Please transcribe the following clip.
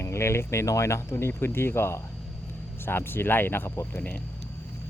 เล็กๆน้อยๆเนาะตัวนี้พื้นที่ก็3-4 ไร่นะครับผมตัวนี้